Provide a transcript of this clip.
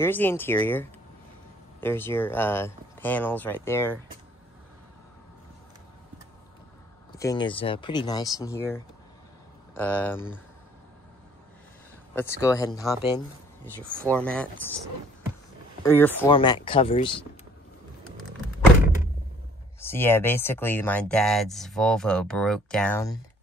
Here's the interior. There's your panels right there. The thing is pretty nice in here. Let's go ahead and hop in. There's your floor mats, or your floor mat covers. So yeah, basically my dad's Volvo broke down.